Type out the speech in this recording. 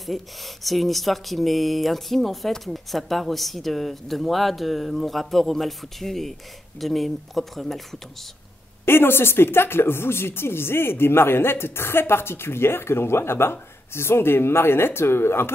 C'est une histoire qui m'est intime en fait, où ça part aussi de moi, de mon rapport au mal foutu et de mes propres malfoutances. Et dans ce spectacle, vous utilisez des marionnettes très particulières que l'on voit là-bas. Ce sont des marionnettes un peu